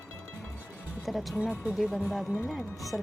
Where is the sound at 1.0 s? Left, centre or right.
Centre.